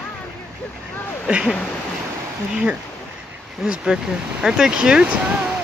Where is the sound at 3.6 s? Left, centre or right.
Centre.